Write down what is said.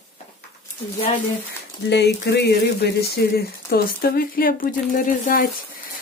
Взяли для икры и рыбы, решили тостовый хлеб будем нарезать.